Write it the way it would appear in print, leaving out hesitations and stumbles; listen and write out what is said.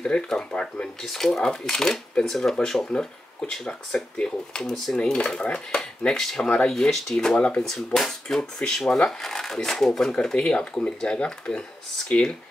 Secret compartment, जिसको आप इसमें pencil, rubber, sharpener कुछ रख सकते हो। तो मुझसे नहीं निकल रहा है। नेक्स्ट हमारा ये स्टील वाला pencil box, cute fish वाला, और इसको ओपन करते ही आपको मिल जाएगा स्केल।